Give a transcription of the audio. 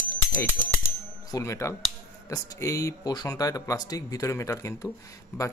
এই তো ফুল metal, just এই পোর্শনটা এটা প্লাস্টিক, ভিতরে মেটাল কিন্তু। বাকি।